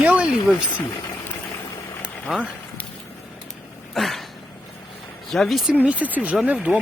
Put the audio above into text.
Ли ви всі? А? Я 8 місяців вже не вдома.